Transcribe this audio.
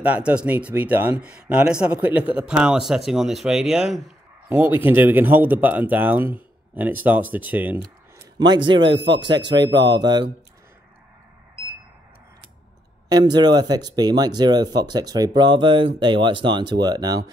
That does need to be done. Now let's have a quick look at the power setting on this radio. And what we can do, we can hold the button down and it starts to tune. Mike 0 Fox X-Ray Bravo. M0FXB, Mike 0 Fox X-Ray Bravo. There you are, it's starting to work now.